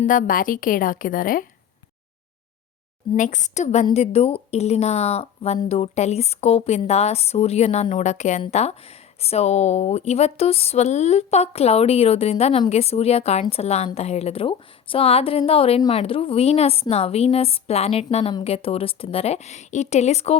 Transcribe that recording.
Barricade ಹಾಕಿದ್ದಾರೆ. Next ಬಂದಿದ್ದು ಇಲ್ಲಿನ ಒಂದು ಟೆಲಿಸ್ಕೋಪಿಂದ ಸೂರ್ಯನ ನೋಡೋಕ್ಕೆ ಅಂತ. ಸೊ ಇವತ್ತು ಸ್ವಲ್ಪ ಕ್ಲೌಡಿ ಇರೋದ್ರಿಂದ ನಮಗೆ ಸೂರ್ಯ ಕಾಣಿಸಲ್ಲ ಅಂತ ಹೇಳಿದ್ರು. ಸೊ ಆದ್ದರಿಂದ ಅವ್ರೇನು ಮಾಡಿದ್ರು, ವೀನಸ್ ಪ್ಲ್ಯಾನೆಟ್ನ ನಮಗೆ ತೋರಿಸ್ತಿದ್ದಾರೆ. ಈ ಟೆಲಿಸ್ಕೋಪ್.